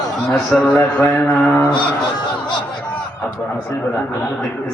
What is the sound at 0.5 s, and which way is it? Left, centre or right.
Speech, centre.